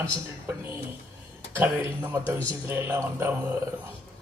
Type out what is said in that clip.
Concentrate பண்ணி கதையிலேருந்து மற்ற விஷயத்துல எல்லாம் வந்து அவங்க.